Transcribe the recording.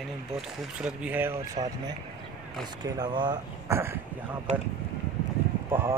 यानी बहुत खूबसूरत भी है और साथ में इसके अलावा यहाँ पर पहाड़।